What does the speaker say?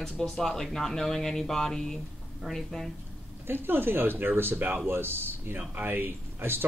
Principal slot, like not knowing anybody or anything? I think the only thing I was nervous about was, I started.